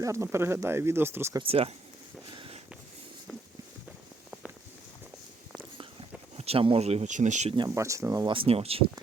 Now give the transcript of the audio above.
Регулярно переглядаю відео з Трускавця. Хоча можу його чи не щодня бачити на власні очі.